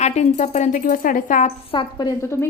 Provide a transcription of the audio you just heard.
8 इंचापर्यंत किंवा 7.5 7पर्यंत तुम्ही.